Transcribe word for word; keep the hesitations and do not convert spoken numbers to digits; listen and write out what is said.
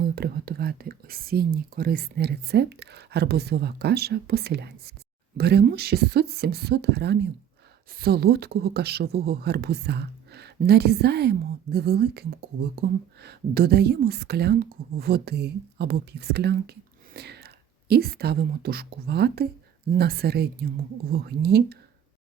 Приготувати осінній корисний рецепт гарбузова каша по-селянськи. Беремо шістсот-сімсот грамів солодкого кашового гарбуза, нарізаємо невеликим кубиком, додаємо склянку води або півсклянки і ставимо тушкувати на середньому вогні.